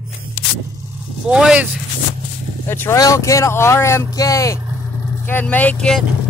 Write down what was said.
Boys, the Trailken RMK can make it.